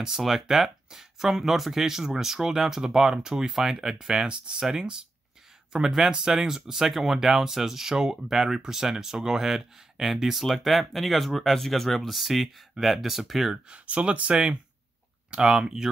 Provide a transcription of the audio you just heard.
And select that. From notifications, we're going to scroll down to the bottom till we find advanced settings. From advanced settings, the second one down says show battery percentage. So go ahead and deselect that. And you guys, as you guys were able to see, that disappeared. So let's say